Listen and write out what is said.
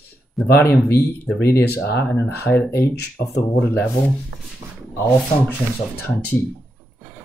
The volume V, the radius r, and the height h of the water level are all functions of time t.